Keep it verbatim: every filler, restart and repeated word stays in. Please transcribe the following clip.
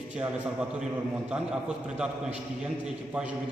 Ale salvatorilor montani, a fost predat conștient echipajului.